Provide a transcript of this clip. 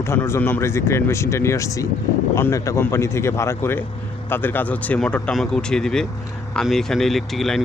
উঠানোর জন্য আমরা এই যে ক্রেন মেশিনটা নিয়ে আসছি অন্য একটা কোম্পানি থেকে ভাড়া করে। তাদের কাজ হচ্ছে মোটরটা আমাকে উঠিয়ে দিবে। আমি এখানে ইলেকট্রিক লাইন।